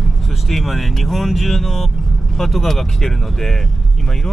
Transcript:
そして今ね、日本中のパトカーが来てるので、今いろ